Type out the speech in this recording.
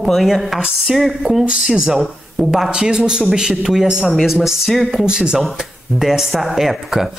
Acompanha a circuncisão. O batismo substitui essa mesma circuncisão desta época.